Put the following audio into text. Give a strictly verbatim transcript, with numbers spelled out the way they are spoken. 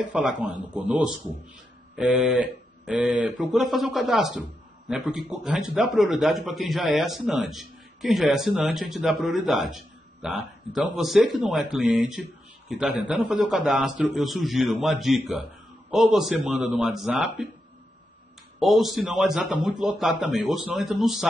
Falar conosco, é, é, procura fazer o cadastro, né? Porque a gente dá prioridade para quem já é assinante. Quem já é assinante, a gente dá prioridade, tá? Então, você que não é cliente, que está tentando fazer o cadastro, eu sugiro uma dica. Ou você manda no WhatsApp, ou se não, o WhatsApp está muito lotado também, ou se não, entra no site.